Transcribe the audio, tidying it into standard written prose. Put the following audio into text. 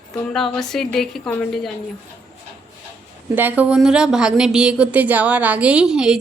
তোমরা অবশ্যই দেখে কমেন্টে জানিও। দেখো বন্ধুরা, ভাগ্নে বিয়ে করতে যাওয়ার আগেই এই।